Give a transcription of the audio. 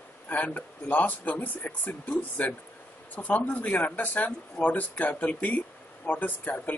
and the last term is X into Z. So from this we can understand what is capital P, what is capital